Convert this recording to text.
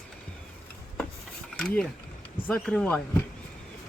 Є. Закриваємо.